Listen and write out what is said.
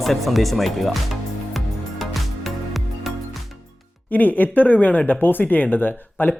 WhatsApp സന്ദേശം അയയ്ക്കുക. ഇനി എത്ര രൂപയാണ് ഡെപ്പോസിറ്റ് ചെയ്യേണ്ടത്?